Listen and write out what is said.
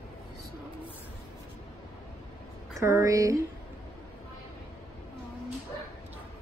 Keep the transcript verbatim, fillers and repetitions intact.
So Curry. Um,